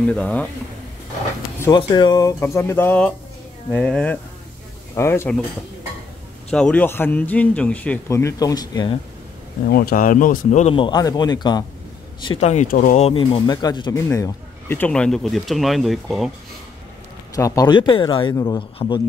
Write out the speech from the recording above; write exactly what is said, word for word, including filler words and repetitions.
입니다. 수고하세요. 감사합니다. 네. 아이, 잘 먹었다. 자, 우리 한진정식 범일동 예. 예, 오늘 잘 먹었습니다. 여기도 뭐 안에 보니까 식당이 쪼롬이 뭐 몇 가지 좀 있네요. 이쪽 라인도 있고 옆쪽 라인도 있고. 자, 바로 옆에 라인으로 한번.